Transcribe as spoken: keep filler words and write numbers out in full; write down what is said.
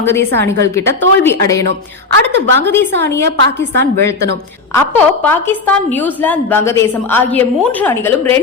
வங்கதேச அணிகள் கிட்ட தோல்வி அடையணும். அடுத்து வங்கதேச அணியை பாகிஸ்தான் வீழ்த்தணும். அப்போ பாகிஸ்தான், நியூசிலாந்து, வங்கதேசம் ஆகிய மூன்று அணிகளும்.